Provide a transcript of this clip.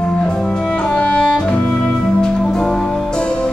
(no speech)